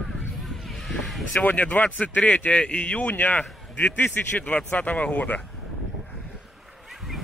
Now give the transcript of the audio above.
Сегодня 23 июня 2020 года.